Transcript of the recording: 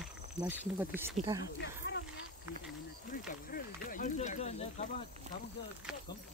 맛있는 거 드신다.